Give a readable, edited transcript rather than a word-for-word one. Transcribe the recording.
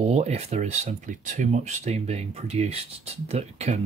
Or if there is simply too much steam being produced that can